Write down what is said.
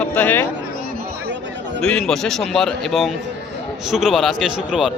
সপ্তাহে 2 দিন বসে, সোমবার এবং শুক্রবার। আজকে শুক্রবার।